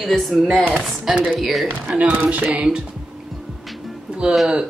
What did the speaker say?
This mess under here. I know I'm ashamed. Look.